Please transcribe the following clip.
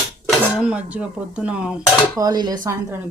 మజ్జిగ పొద్దున ఖాళీలే, సాయంత్రానికి.